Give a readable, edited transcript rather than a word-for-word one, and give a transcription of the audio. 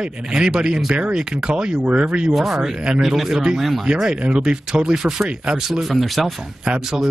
And anybody in Barrie can call you wherever you are, and it'll be, yeah, right, and it'll be totally for free. Absolutely. From their cell phone. Absolutely.